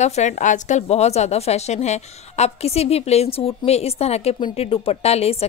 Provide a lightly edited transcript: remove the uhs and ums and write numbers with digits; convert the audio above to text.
Friend आजकल बहुत ज़्यादा फैशन है, आप किसी भी प्लेन सूट में इस तरह के प्रिंटेड दुपट्टा ले सकते।